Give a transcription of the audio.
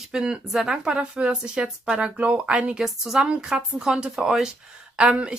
Ich bin sehr dankbar dafür, dass ich jetzt bei der Glow einiges zusammenkratzen konnte für euch. Ich